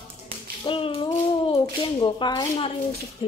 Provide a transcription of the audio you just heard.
Telu, ki nggo kae maring.